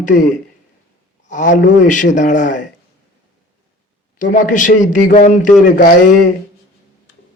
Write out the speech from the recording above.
আলো এসে দাঁড়ায়। তোমাকে সেই দিগন্তের গায়ে।